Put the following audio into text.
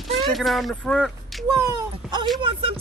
Sticking out in the front. Whoa. Oh, he wants some.